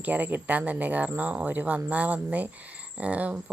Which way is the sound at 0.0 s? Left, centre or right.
Centre.